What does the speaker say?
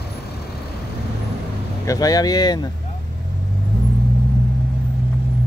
Que os vaya bien.